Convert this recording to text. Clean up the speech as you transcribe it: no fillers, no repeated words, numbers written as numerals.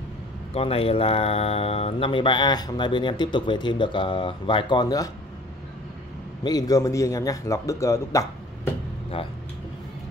Con này là 53A. Hôm nay bên em tiếp tục về thêm được vài con nữa. Made in Germany anh em nhé, lọc Đức, đúc đặc. Đấy.